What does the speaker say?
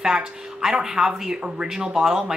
Fact, I don't have the original bottle. My